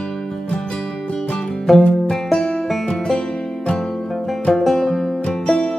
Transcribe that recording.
(no speech)